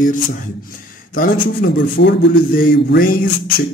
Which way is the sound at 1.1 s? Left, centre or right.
Left.